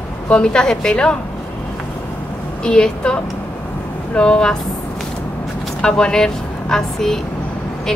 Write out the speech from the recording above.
Gomitas de pelo. Y esto lo vas a poner así.